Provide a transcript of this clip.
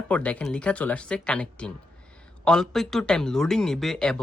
তারপর দেখেন লেখা চলে আসছে কানেক্টিং। অল্প একটু টাইম লোডিং নিবে এবং